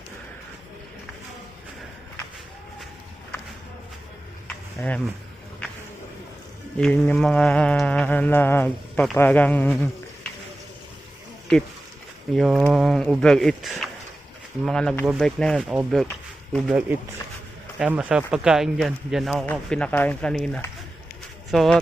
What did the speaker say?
Ayan. Yun yung mga nagpaparang eat, yung Uber Eats. Yung mga nagbabike na yun, Uber Eats. Kaya masarap pagkain dyan. Dyan ako pinakain kanina. So,